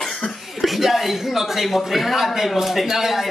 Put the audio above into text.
Allez, motre, motre, ah, motre.